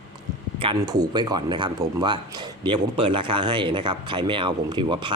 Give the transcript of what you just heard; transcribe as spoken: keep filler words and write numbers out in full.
กันผูกไว้ก่อนนะครับ ผมว่าเดี๋ยวผมเปิดราคาให้นะครับ ใครไม่เอาผมถือว่าพลาด